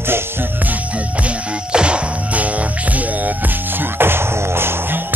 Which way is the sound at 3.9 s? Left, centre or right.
Right.